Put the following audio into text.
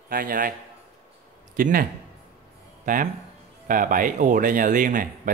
Đây nhà đây. 9 này, 8 và 7. Ồ, đây nhà liên này.